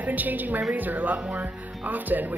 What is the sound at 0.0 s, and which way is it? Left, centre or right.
A woman's voice, right.